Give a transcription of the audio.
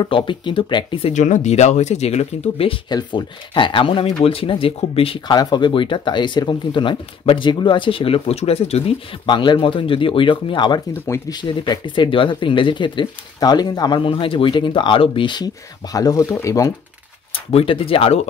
Topic কিন্তু প্র্যাকটিসের জন্য দিয়ে দেওয়া হয়েছে, যেগুলো কিন্তু বেশ হেল্পফুল। হ্যাঁ, এমন আমি বলছি না যে খুব বেশি খারাপ হবে বইটা, তা সেরকম কিন্তু নয়, বাট যেগুলো আছে সেগুলো প্রচুর আছে। যদি বাংলার মতন যদি ওই রকমই আবার কিন্তু 35টা যদি প্র্যাকটিস সেট দেওয়া থাকতো ইংরেজির ক্ষেত্রে, তাহলে কিন্তু আমার মনে হয় যে বইটা কিন্তু আরও বেশি ভালো হতো এবং বইটাতে যে আরও